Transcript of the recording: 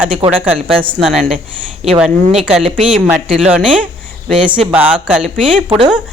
అది కూడా కలిపేస్తున్నానండి. ఇవన్నీ కలిపి ఈ మట్టిలోని వేసి బాగా కలిపి ఇప్పుడు.